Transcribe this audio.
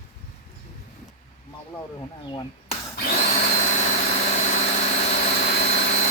เมาเหล้าเลยหัวหน้างวน